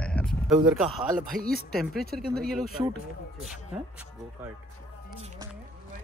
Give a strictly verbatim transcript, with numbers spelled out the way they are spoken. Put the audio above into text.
यार। उधर का हाल भाई, इस टेम्परेचर के अंदर ये लोग शूट हैं। Go kart.